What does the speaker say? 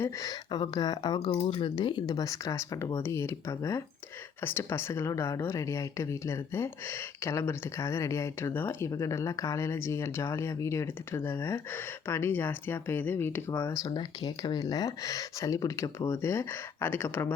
அவங்க அவங்க ஊர்லேருந்து இந்த பஸ் கிராஸ் பண்ணும்போது ஏறிப்பாங்க. ஃபஸ்ட்டு பசங்களும் நானும் ரெடி ஆகிட்டு வீட்டிலேருந்து கிளம்புறதுக்காக ரெடி ஆகிட்டு இருந்தோம். இவங்க நல்லா காலையில் ஜாலியாக வீடியோ எடுத்துகிட்டு இருந்தாங்க. பனி ஜாஸ்தியாக பெய்யுது, வீட்டுக்கு வாங்க சொன்னால் கேட்கவே இல்லை, சளி பிடிக்க போகுது. அதுக்கப்புறமா.